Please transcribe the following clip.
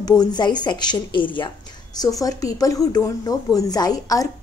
Bonsai section area. So for people who don't know, bonsai are